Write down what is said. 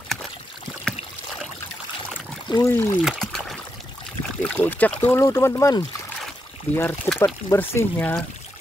Wih, dikocak dulu teman-teman, biar cepat bersihnya.